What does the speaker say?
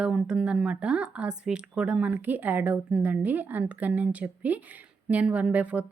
ఉంటుందన్నమాట. ఆ స్వీట్ కూడా మనకి యాడ్ అవుతుందండి. అందుకని నేను చెప్పి నేను 1/4.